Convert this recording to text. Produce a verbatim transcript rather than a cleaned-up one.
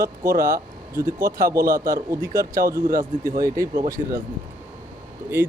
করা, যদি কথা বলা, তার অধিকার চাওয়া যদি রাজনীতি হয়, এটাই প্রবাসীর রাজনীতি। তো এই।